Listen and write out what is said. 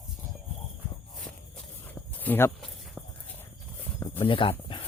นี่ครับ บรรยากาศ